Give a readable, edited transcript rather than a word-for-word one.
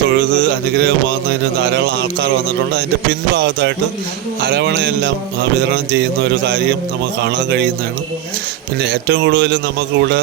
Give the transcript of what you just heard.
തൊഴുത് അനുഗ്രഹമാകുന്നതിന് ധാരാളം ആൾക്കാർ വന്നിട്ടുണ്ട്. അതിന്റെ പിൻഭാഗത്തായിട്ട് അരവണയെല്ലാം വിതരണം ചെയ്യുന്ന ഒരു കാര്യം നമുക്ക് കാണാൻ കഴിയുന്നതാണ്. പിന്നെ ഏറ്റവും കൂടുതൽ നമുക്കിവിടെ.